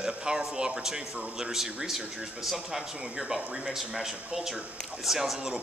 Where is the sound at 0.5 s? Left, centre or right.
Centre.